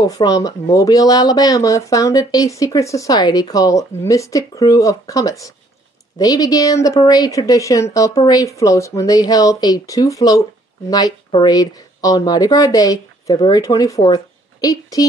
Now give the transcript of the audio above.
From Mobile, Alabama, founded a secret society called Mistick Krewe of Comus. They began the parade tradition of parade floats when they held a two-float night parade on Mardi Gras Day, February 24th,